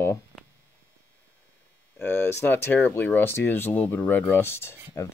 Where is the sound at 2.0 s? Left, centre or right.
Left.